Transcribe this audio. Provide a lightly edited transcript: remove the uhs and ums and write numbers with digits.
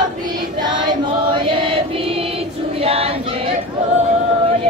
Pitaj moje biću ja nie twoje.